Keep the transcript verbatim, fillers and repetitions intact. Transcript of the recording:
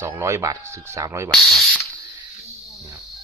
สองร้อย บาทถึงสามร้อย บาทนะครับ นี่ครับ